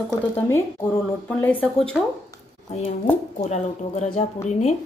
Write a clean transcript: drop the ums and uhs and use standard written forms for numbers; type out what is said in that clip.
શકો તો તમે કોરો લોટ પણ લઈ શકો છો. અહીંયા હું કોરા લોટ વગર જ આ પૂરીને.